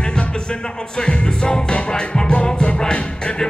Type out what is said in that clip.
And up the center, I'm saying the songs are right, my wrongs are right. And